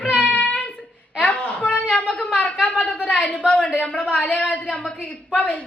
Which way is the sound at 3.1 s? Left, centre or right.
Left.